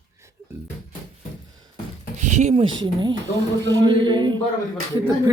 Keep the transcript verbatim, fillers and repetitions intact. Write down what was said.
ही machine आहे. दोन बसलं म्हणजे बारामती. इथं.